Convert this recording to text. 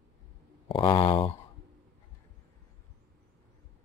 Wow.